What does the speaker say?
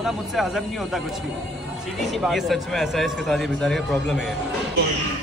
ना मुझसे हजम नहीं होता कुछ भी, सीधी सी बात। ये सच में ऐसा है, इसके साथ ये बेचारे का प्रॉब्लम है।